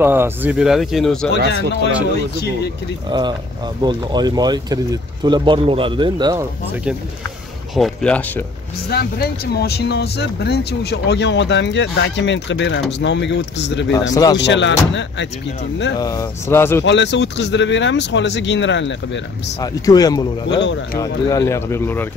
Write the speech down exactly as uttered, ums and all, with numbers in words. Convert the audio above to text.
Ha, sizga beradi, keyin o'zi Qolganini oyma-oy ikki yilga kredit. Ha, ha, bo'ldi, oyma oy kredit to'lab borilaveradida endi, ha, sekin. Xo'p, yaxshi. Bizdan birinchi mashina olsa, birinchi o'sha olgan odamga dokument qilib beramiz, nomiga o'tkazdirib beramiz. Сразу. O'shalarni aytib ketingda. Ha, сразу. Xohlasa o'tkazdirib beramiz, xohlasa генеральный qilib beramiz. Ha, ikkovi ham bo'laveradi. Bo'laveradi. Ha, генеральный qilib berilaverar ekan.